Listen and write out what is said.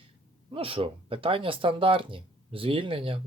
Ну що, питання стандартні. Звільнення.